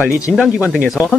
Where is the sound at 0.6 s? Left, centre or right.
Right.